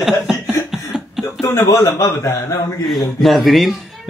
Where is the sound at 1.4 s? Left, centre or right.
Left.